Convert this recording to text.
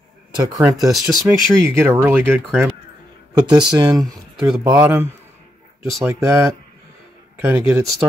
To crimp this, just make sure you get a really good crimp. Put this in through the bottom, just like that. Kind of get it started.